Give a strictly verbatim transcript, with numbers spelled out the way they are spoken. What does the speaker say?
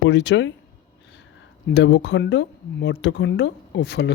পরিচয়, দেবখণ্ড, মর্তখণ্ড ও ফল।